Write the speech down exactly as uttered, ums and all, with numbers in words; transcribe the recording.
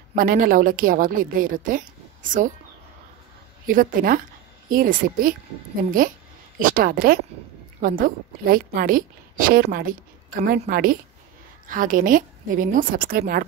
ಮನೆಯಲ್ಲಿ ಅವಲಕ್ಕಿ ಯಾವಾಗಲೂ ಇದ್ದೇ ಇರುತ್ತೆ. ಸೊ ಇವತ್ತಿನ ಈ ರೆಸಿಪಿ ನಿಮಗೆ ಇಷ್ಟ ಆದರೆ ಒಂದು ಲೈಕ್ ಮಾಡಿ, ಶೇರ್ ಮಾಡಿ, ಕಮೆಂಟ್ ಮಾಡಿ. ಹಾಗೆಯೇ ನೀವಿನ್ನೂ ಸಬ್ಸ್ಕ್ರೈಬ್ ಮಾಡಿ.